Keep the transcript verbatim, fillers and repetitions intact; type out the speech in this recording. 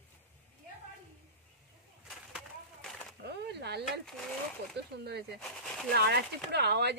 ও লাল লাল পুরো কত সুন্দর হয়েছে, লাড়াচ্ছে পুরো আওয়াজ।